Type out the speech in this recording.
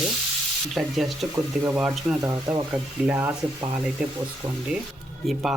ఇట్లా జస్ట్ కొద్దిగా వాడ్చుకున్న తర్వాత ఒక గ్లాసు పాలైతే పోసుకోండి. ఈ పాలు.